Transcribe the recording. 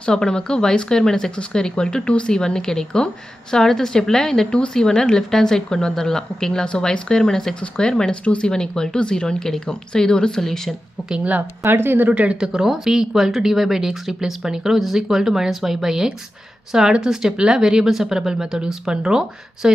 So அப்போ நமக்கு y square minus x square equal to 2c1 கிடைக்கும். ஸோ அடுத்த ஸ்டெப்பில் இந்த 2c1 left hand side கொண்டு வந்துடலாம், ஓகேங்களா? So y square minus x square minus 2c1 equal to 0ன்னு கிடைக்கும். ஸோ இது ஒரு சொல்யூஷன், ஓகேங்களா? அடுத்து இந்த ரூட் எடுத்துக்கிறோம். P equal to dy by dx replace பண்ணிக்கிறோம். Is equal to minus y by x. So அடுத்த ஸ்டெப்பில் variable separable method use பண்ணுறோம். ஸோ.